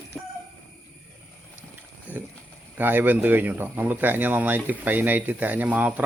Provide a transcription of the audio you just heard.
കായ വെന്ത് കഴിഞ്ഞു കേട്ടോ. നമ്മൾ തേങ്ങ നന്നായിട്ട് ഫൈനായിട്ട് തേങ്ങ മാത്രം.